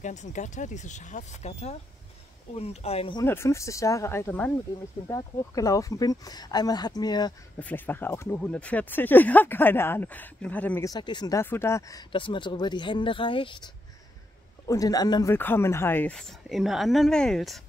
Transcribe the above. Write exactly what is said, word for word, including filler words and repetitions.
Ganzen Gatter, diese Schafsgatter. Und ein hundertfünfzig Jahre alter Mann, mit dem ich den Berg hochgelaufen bin, einmal hat mir, vielleicht war er auch nur hundertvierzig, ich habe keine Ahnung, dann hat er mir gesagt, die sind dafür da, dass man drüber die Hände reicht und den anderen willkommen heißt, in einer anderen Welt.